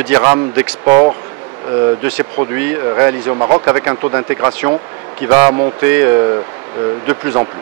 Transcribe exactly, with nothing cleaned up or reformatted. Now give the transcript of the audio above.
Dirhams d'export de ces produits réalisés au Maroc avec un taux d'intégration qui va monter de plus en plus.